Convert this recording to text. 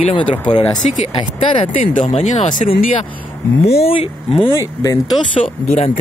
Kilómetros por hora. Así que a estar atentos, mañana va a ser un día muy, muy ventoso durante